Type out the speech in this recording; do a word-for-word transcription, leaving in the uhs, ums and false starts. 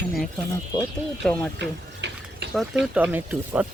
এখনো কত টমেটো, কত টমেটো, কত।